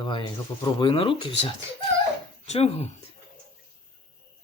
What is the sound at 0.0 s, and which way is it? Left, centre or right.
Speech, centre.